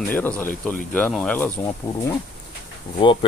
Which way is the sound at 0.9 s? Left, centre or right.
Centre.